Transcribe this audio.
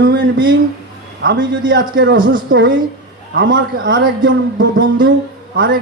Human being. আমি যদি আজকের অসুস্থ হই, আমার আর একজন বন্ধু আরেক।